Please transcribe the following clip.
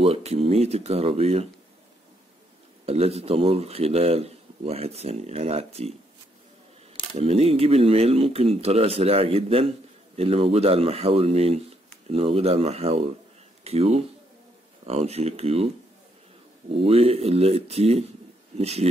كمية الكهربية التي تمر خلال 1 ثانية، يعني على ال T. لما نيجي نجيب الميل ممكن بطريقة سريعة جدا، اللي موجود على المحاور مين؟ اللي موجود على المحاور Q، اهو نشيل Q، وال T نشيل.